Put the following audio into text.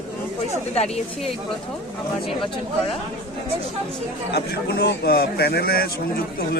পরিষদে দাঁড়িয়েছি, এই প্রথম আমার নির্বাচন করা। আপনি কোনো প্যানেলে সংযুক্ত হলেন?